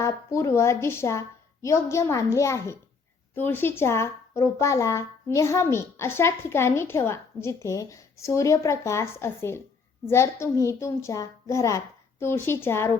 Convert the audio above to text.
पूर्व दिशा योग्य मानली आहे. तुळशीच्या रोपाला नेहमी अशा ठिकाणी ठेवा जिथे सूर्यप्रकाश असेल. जर तुम्ही तुमच्या घरात तुळशीच्या